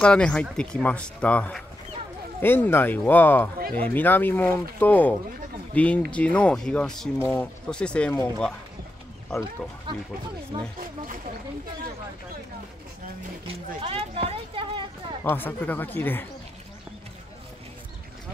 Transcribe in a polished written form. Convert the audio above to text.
からね、入ってきました。園内は、南門と臨時の東門、そして正門があるということですね。あ、桜が綺麗。